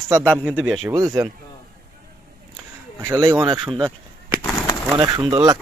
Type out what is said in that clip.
বাচ্চার দাম কিন্তু বেশি, বুঝেছেন? আসলে অনেক সুন্দর, অনেক সুন্দর।